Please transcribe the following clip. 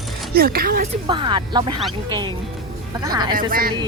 เหลือ 910 บาท เราไปหากางเกง แล้วก็หา accessory.